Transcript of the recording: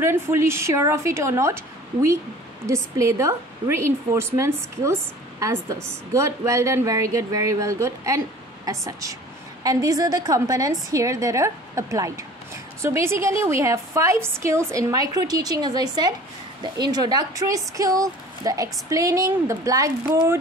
Fully sure of it or not, we display the reinforcement skills as this: good, well done, very good, very well, good, and as such. And these are the components here that are applied. So basically we have 5 skills in microteaching, as I said: the introductory skill, the explaining, the blackboard,